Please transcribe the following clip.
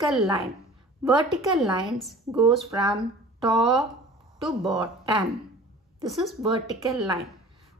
Line. Vertical lines goes from top to bottom. This is vertical line.